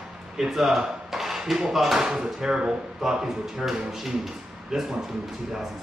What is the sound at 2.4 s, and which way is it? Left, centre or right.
Speech, right.